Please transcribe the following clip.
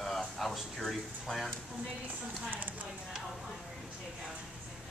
Our security plan. Well, maybe some kind of like an outline where you take out anything.